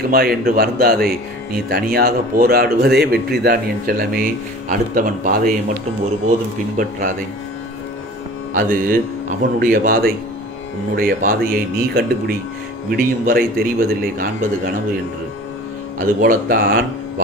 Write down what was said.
என்று வருந்தாதே. நீ தனியாக போராடுவதே வெற்றிதான் என் செல்லமே. அடுத்தவன் பாதையை மட்டும் ஒருபோதும் பின்பற்றாதே. அது அவனுடைய பாதை. உன்னுடைய பாதையை நீ கண்டுபிடி. விடியும் வரை தெரிவதில்லை காண்பது கனவு என்று. அதுபோலத்தான்.